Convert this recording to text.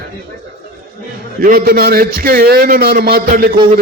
ಇವತ್ತು ನಾನು ಹೆಚ್ಚಿಗೆ ಏನು ನಾನು ಮಾತಾಡ್ಲಿಕ್ಕೆ ಹೋಗುದಿಲ್ಲ.